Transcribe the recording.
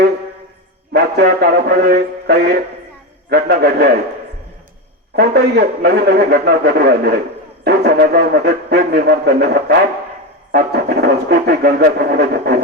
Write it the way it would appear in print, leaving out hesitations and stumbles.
मागच्या काळामध्ये काही घटना घडल्या आहेत, कोणत्याही नवीन नवीन घटना घडू राहिली आहे. तो समाजामध्ये तेढ निर्माण करण्याचं काम आजची संस्कृती गंगा जमुनाची.